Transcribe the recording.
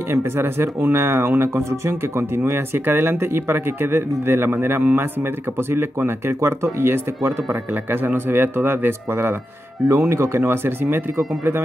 Empezar a hacer una construcción que continúe hacia acá adelante y para que quede de la manera más simétrica posible con aquel cuarto y este cuarto, para que la casa no se vea toda descuadrada. Lo único que no va a ser simétrico completamente.